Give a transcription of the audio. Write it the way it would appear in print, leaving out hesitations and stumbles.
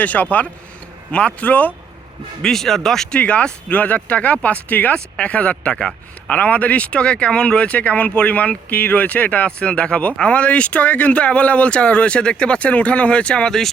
Offer মাত্র 10টি গাছ 2000 টাকা, 5টি গাছ 1000 টাকা। আর আমাদের স্টকে কেমন রয়েছে, কেমন পরিমাণ কি রয়েছে, এটা আজকে দেখাবো। আমাদের স্টকে কিন্তু অ্যাভেলেবল চারা রয়েছে, দেখতে পাচ্ছেন উঠানো হয়েছে আমাদের।